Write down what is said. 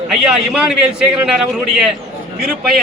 ஐயா இமானுவேல் சேகரனார் அவர்களுடைய திருப்பெயர்.